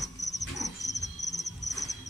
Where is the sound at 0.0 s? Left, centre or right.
Centre.